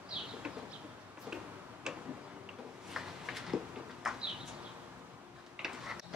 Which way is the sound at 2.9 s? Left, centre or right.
Centre.